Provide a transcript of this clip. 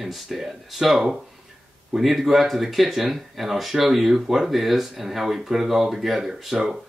instead. So we need to go out to the kitchen and I'll show you what it is and how we put it all together. So